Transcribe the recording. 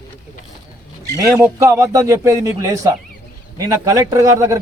మేము ఒక్క అబద్ధం చెప్పేది మీకు లేదు సార్. నిన్న కలెక్టర్ గారి దగ్గర.